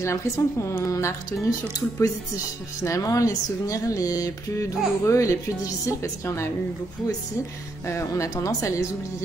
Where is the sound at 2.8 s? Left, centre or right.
Left.